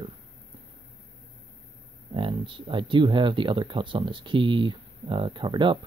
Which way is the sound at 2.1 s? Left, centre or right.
Centre.